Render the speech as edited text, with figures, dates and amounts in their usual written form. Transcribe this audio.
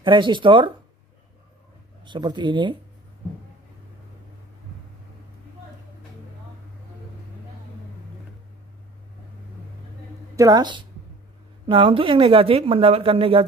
Resistor seperti ini. Jelas? Nah, untuk yang negatif mendapatkan negatif.